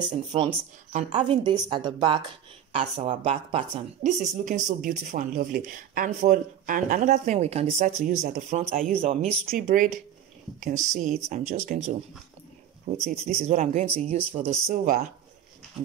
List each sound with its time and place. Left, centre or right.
0.3 s a woman's voice: right
9.5 s a woman's voice: right